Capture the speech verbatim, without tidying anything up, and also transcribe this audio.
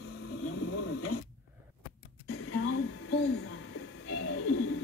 But no more or best pal Bullseye.